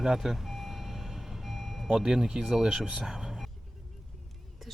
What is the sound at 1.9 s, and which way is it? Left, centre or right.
Speech, centre.